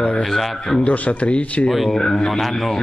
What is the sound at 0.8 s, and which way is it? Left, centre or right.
Speech, left.